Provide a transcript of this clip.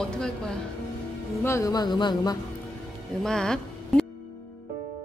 어떡할 거야. 음악, 음악, 음악, 음악, 음악.